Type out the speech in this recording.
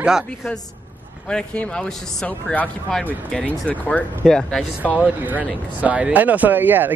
Got. Because when I came, I was just so preoccupied with getting to the court. Yeah. That I just followed you running. So I didn't. I know. So yeah,